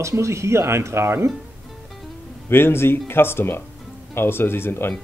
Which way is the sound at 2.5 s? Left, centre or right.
Left.